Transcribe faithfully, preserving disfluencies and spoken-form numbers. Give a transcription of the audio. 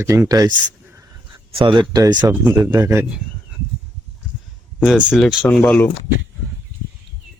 Parking tiles, ছাদের tiles আপনাদের দেখাই যে সিলেকশন বালু।